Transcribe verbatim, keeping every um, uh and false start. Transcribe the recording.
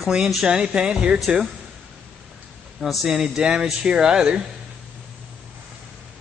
Clean, shiny paint here too. I don't see any damage here either.